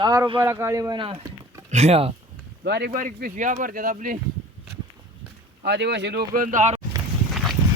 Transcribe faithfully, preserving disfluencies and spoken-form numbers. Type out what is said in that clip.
दहा रुपयाला काळी महिना. हा. बारीक बारीक पिशव्या भरतात आपली आदिवासी लोक दहा.